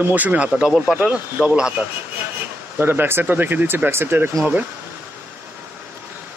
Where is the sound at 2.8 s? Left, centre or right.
Right.